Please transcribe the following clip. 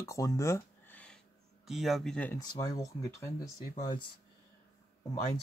Rückrunde, die ja wieder in 2 Wochen getrennt ist, jeweils um 1.